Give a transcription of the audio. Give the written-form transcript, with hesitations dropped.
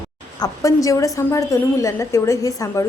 आपण जेवढं सांभाळतो ना मुलांना, तेवढं हे सांभाळू.